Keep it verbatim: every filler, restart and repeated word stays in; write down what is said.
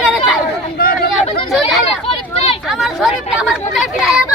চাই, আমি আর কিচ্ছু চাই না। আমার শরীরটা আমার বুকে ফিরাইয়া।